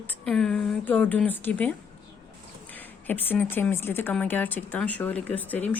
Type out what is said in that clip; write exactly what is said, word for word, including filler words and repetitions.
Ee, gördüğünüz gibi hepsini temizledik ama gerçekten şöyle göstereyim.